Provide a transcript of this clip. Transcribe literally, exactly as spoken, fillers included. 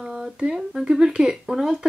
Anche perché una volta